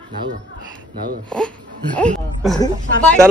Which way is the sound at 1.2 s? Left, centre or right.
Centre.